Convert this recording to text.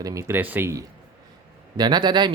จะมีเกรด4เดี๋ยวน่าจะได้